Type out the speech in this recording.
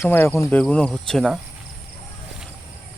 সময় এখন বেগুনও হচ্ছে না।